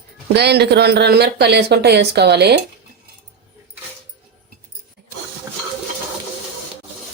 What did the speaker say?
గ్రైండర్కి రెండు రెండు మిరపకాయలు వేసుకుంటూ వేసుకోవాలి.